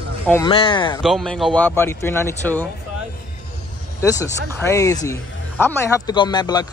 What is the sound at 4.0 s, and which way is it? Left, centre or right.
A man's voice, centre.